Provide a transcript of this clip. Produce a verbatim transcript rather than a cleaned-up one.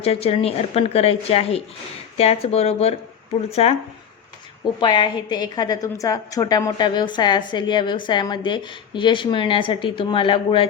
चरणी अर्पण करायची आहे. त्याचबरोबर पुढचा उपाय आहे ते एखादा तुमचा छोटा मोठा व्यवसाय असेल, या व्यवसायामध्ये यश मिळण्यासाठी तुम्हाला गुळाची.